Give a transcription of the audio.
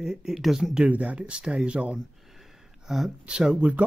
It doesn't do that, it stays on. So we've got